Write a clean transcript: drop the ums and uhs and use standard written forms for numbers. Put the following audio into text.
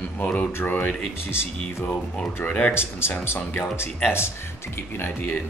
Motodroid, HTC Evo, Motodroid X, and Samsung Galaxy S to give you an idea in